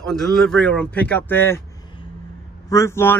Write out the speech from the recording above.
On delivery or on pickup there. Roof line.